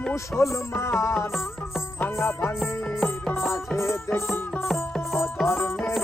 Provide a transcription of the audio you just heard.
মুসলমান, ভাঙা ভাঙির মাঝে দেখি অধর্মের।